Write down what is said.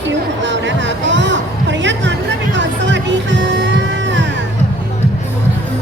คิวของเรานะคะ ก็ขออนุญาตลาทุกท่านไปก่อน สวัสดีค่ะ